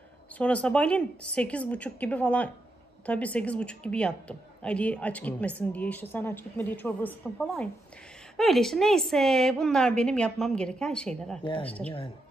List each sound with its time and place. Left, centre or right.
0.4 s a woman's voice: centre
11.4 s a woman's voice: centre